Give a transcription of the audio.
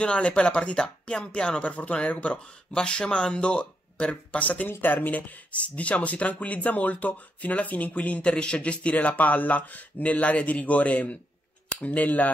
Poi la partita pian piano, per fortuna nel recupero, va scemando, per passatemi il termine, diciamo si tranquillizza molto fino alla fine in cui l'Inter riesce a gestire la palla nell'area di rigore, nel